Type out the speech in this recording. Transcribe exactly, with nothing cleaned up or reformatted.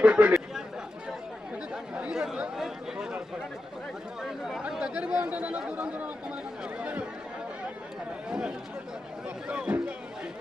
పెట్టండి. దగ్గర. దూరం దూరం.